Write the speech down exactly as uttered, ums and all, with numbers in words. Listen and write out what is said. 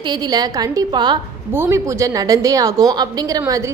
தேதியில் கண்டிப்பாக பூமி பூஜை நடந்தே ஆகும் அப்படிங்கிற மாதிரி.